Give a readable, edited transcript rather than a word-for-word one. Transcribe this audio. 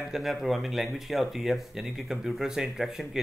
करना है programming language क्या होती है, यानी कि कंप्यूटर से इंटरेक्शन के।